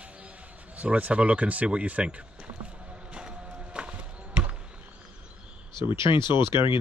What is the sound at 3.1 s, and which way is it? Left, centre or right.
Music, right.